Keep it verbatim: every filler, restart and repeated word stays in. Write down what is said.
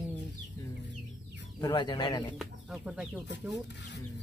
อืมเพิ่นว่าจังไดล่ะแม่ เอาคนไปจูดไปจูด อืม